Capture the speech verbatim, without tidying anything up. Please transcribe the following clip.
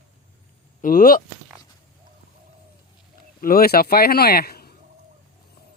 เออ เลยเสาไฟให้หน่อยอะ